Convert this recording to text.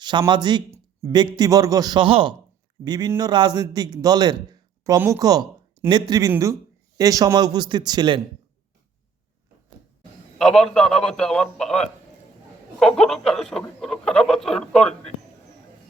সামাজিক ব্যক্তিবর্গ সহ বিভিন্ন রাজনৈতিক দলের প্রমুখ নেতৃবৃন্দ এ সময় উপস্থিত ছিলেন। আমার জানা মতে আমার বাবা কখনো কারোর সঙ্গে কোনো খারাপ আচরণ করেননি।